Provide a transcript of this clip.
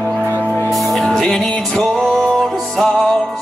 And then he told us all.